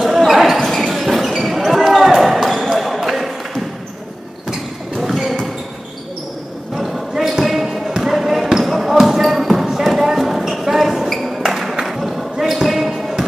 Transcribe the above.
9, 8, 7, 6, 10.